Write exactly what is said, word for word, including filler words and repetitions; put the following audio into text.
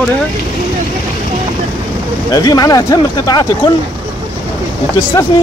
هذه معناها تهم القطاعات الكل وتستثني.